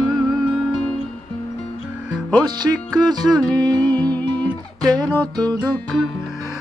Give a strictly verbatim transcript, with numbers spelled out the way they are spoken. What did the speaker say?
星屑に手の届く。